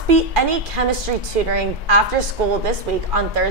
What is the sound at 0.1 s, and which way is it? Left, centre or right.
A woman's voice, right.